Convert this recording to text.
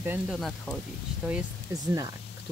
Będą nadchodzić. To jest znak,